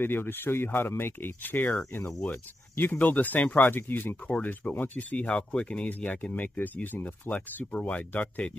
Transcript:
Video to show you how to make a chair in the woods. You can build the same project using cordage, but once you see how quick and easy I can make this using the Flex Superwide duct tape,